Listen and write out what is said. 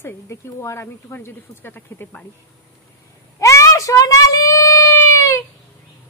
দেখি ও আর আমি একটুখানি যদি ফুচকাটা খেতে পারি। এ সোনালি!